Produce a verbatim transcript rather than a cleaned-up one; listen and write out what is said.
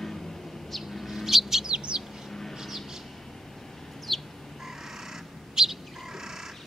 (no speech)